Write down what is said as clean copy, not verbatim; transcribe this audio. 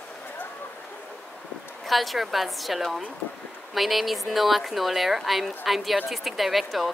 Culture Buzz Shalom. My name is Noa Knoller. I'm the artistic director